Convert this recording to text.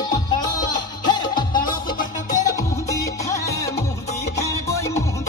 पतला दुपट्टा तेरा मुंह दिखे, मुंह दिखे कोई मुंह।